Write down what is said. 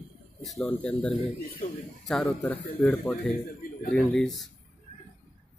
इस लॉन के अंदर में चारों तरफ पेड़ पौधे, ग्रीनरीज।